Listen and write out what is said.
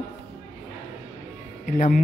La.